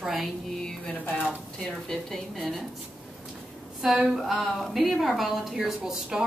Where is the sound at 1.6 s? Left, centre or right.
Centre.